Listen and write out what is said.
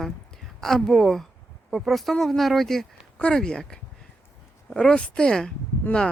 Або по-простому в народі коров'як. Росте на